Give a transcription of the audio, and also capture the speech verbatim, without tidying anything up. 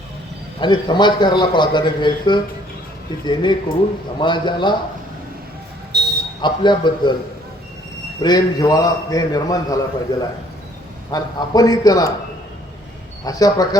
आणि समाजकार्याला प्राधान्य द्यायचं की जेणेकरून समाजाला आपल्याबद्दल प्रेम, जिव्हाळा, स्नेह निर्माण झाला पाहिजे आहे आणि आपणही त्यांना अशा प्रकारे.